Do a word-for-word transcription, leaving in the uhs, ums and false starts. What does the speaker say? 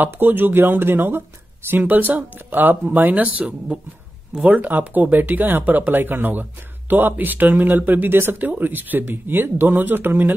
आपको जो ग्राउंड देना होगा सिंपल सा, आप माइनस वोल्ट आपको बैटरी का यहाँ पर अप्लाई करना होगा। तो आप इस टर्मिनल पर भी दे सकते हो और इस पे भी, ये दोनों जो टर्मिनल।